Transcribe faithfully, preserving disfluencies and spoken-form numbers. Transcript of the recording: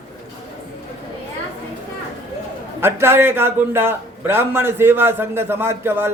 అట్లాగే కాకుండా బ్రాహ్మణ సేవా సంఘ సమాఖ్య వాళ్ళ.